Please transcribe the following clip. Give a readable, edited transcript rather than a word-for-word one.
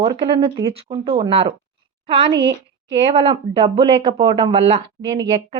కోరికలను తీర్చుకుంటూ ఉన్నారు. కానీ కేవలం డబ్బు లేకపోవడం వల్ల నేను ఎక్కడ.